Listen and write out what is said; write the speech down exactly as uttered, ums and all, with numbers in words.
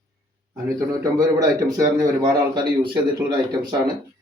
നാനൂറ്റി തൊണ്ണൂറ്റൊമ്പത് രൂപയുടെ ഐറ്റംസ് പറഞ്ഞാൽ ഒരുപാട് ആൾക്കാർ യൂസ് ചെയ്തിട്ടുള്ള ഐറ്റംസ് ആണ്.